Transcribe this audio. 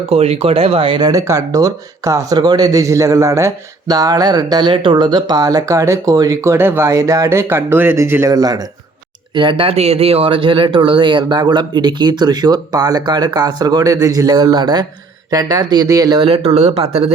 കോഴിക്കോട്, വയനാട്, കണ്ണൂർ, കാസർഗോഡ് എന്നീ ജില്ലകളിലാണ്. നാളെ റെഡ് അലേർട്ട് ഉള്ളത് പാലക്കാട്, കോഴിക്കോട്, വയനാട്, കണ്ണൂർ എന്നീ ജില്ലകളിലാണ്. 2-ാം തീയതി ഓറഞ്ച് അലേർട്ട് ഉള്ളത് എറണാകുളം, ഇടുക്കി, തൃശ്ശൂർ, പാലക്കാട്, കാസർഗോഡ് എന്നീ ജില്ലകളിലാണ്. 2-ാം തീയതി യെല്ലോ അലേർട്ട് ഉള്ളത് പത്തനംതിട്ട.